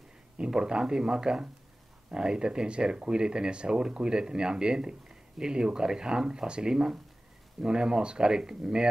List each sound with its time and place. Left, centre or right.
0.6 s speech: centre